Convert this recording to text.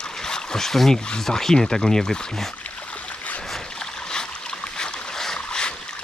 Zresztą nikt za Chiny tego nie wypchnie.